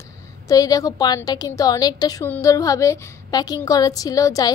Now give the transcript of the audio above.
তো এই দেখো পানটা কিন্তু অনেকটা সুন্দরভাবে প্যাকিং করা ছিল। যাই।